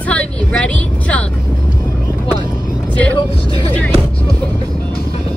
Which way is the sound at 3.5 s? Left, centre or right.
Left.